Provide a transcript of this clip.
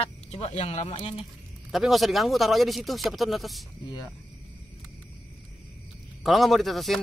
Coba yang lamanya nih. Tapi nggak usah diganggu, taruh aja di situ, siapa tahu netes. Iya. Kalau nggak mau ditetesin.